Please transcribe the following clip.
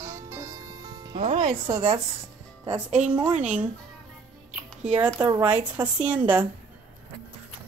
All right, so that's a morning here at the Wright's Hacienda.